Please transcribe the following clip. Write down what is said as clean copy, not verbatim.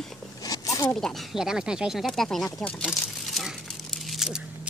Definitely would be dead. You got that much penetration, that's definitely enough to kill something.